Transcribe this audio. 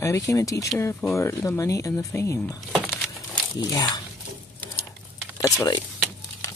I became a teacher for the money and the fame. Yeah. That's what I.